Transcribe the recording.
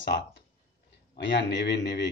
7. અહીંયા નેવે નેવે.